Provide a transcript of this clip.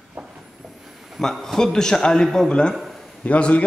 Xuddi shu alifbo bilan yozilgan.